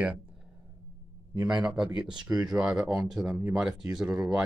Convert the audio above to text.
You may not be able to get the screwdriver onto them. You might have to use a little right.